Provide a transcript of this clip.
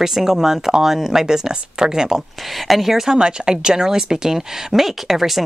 single month on my business, for example. And here's how much I, generally speaking, make every single